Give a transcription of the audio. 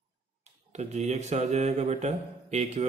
तो जी एक्स आ जाएगा बेटा, ए की।